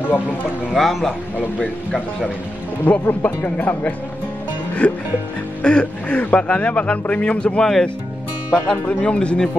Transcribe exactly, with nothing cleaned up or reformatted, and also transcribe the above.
dua puluh empat genggam lah kalau ikan sebesar ini. dua puluh empat genggam guys. Pakannya pakan premium semua guys. Pakan premium di sini.